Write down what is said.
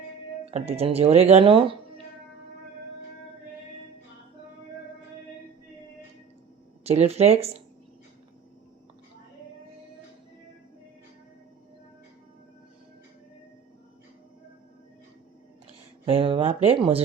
અડધી ચમચી oregano, chilli flakes. હવે આપણે.